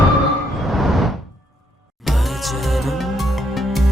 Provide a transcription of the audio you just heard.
വചനം.